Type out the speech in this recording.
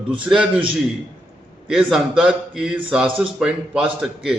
दुसऱ्या दिवशी ते सांगतात की 66.5%